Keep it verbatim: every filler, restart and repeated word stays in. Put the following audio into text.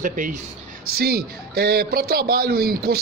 E P Is? Sim, é, para trabalho em